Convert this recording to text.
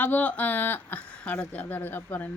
അപ്പോൾ അവിടെ അതാണ് പറയുന്നത്.